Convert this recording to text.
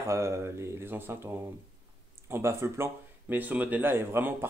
Les enceintes en baffle plan. Mais ce modèle-là est vraiment